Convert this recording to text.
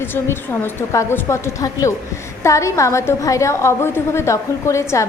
জমির সমস্ত কাগজপত্র থাকলেও তারই মামাতো ভাইরা অবৈধভাবে দখল করে চা।